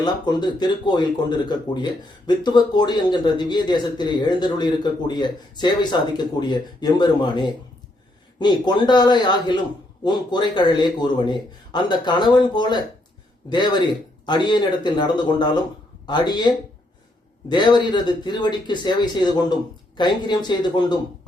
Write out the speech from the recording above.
எல்லாம் கொண்டு திருக்கோயில் கொண்டிருக்கக்கூடிய வித்துவக்கோடு என்கின்ற திவ்ய தேசத்திலே எழுந்தருளி இருக்கக்கூடிய சேவை சாதிக்கக்கூடிய எம்பெருமானே, நீ கொண்டாலாய் ஆகிலும் உன் குறைகழலே கூறுவனே. அந்த கணவன் போல தேவரீர் அடியேனிடத்தில் நடந்து கொண்டாலும் அடியேன் தேவரீரது திருவடிக்கு சேவை செய்து கொண்டும் கைங்கரியம் செய்து கொண்டும்.